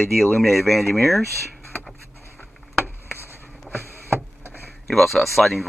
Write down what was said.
LED illuminated vanity mirrors. You've also got sliding